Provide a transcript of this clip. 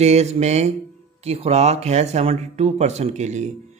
Days में की खुराक है 72% के लिए।